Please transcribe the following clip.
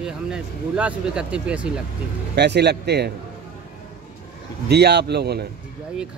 हमने बोला सुबह कितने पैसे लगते हैं। पैसे लगते हैं, दिया आप लोगों ने? दिया।